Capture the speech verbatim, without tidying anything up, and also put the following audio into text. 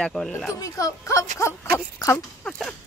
করলাম। তুমি খাও খাও খাও খাও খাও।